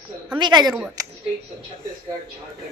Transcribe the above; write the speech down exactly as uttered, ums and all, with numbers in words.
हमें क्या जरूरत।